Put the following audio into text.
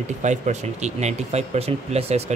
95% की, 95% प्लस है इसका।